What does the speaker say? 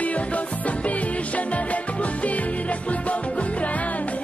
Bio do sebi, žena reklo ti, reklo zbogom kraj.